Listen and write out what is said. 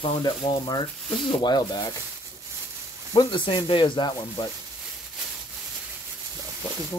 Found at Walmart. This is a while back. Wasn't the same day as that one, but what the fuck is going